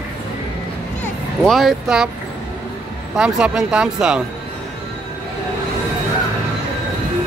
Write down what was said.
Why tap? Thumbs up and thumbs down.